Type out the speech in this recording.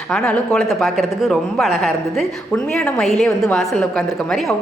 ஆனாலும் கோலத்தை பார்க்குறதுக்கு ரொம்ப அழகாக இருந்தது. உண்மையான மயிலே வந்து வாசலில் உட்காந்துருக்க மாதிரி.